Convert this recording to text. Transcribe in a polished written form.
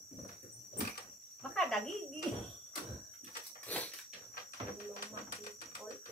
Makadagigi.